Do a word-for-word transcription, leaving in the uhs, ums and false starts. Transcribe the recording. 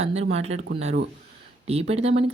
అందరూ మాట్లాడుకున్నారు. టీ పెడదామని.